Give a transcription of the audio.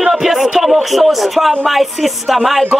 Up your stomach so strong, my sister, my God.